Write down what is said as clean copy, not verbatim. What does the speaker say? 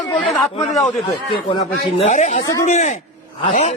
बोलतात, आतमध्ये जाऊ देतो. ते कोणापाशी न अरे, असं थोडी नाही. हा?